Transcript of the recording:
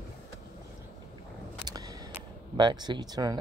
Back seats are in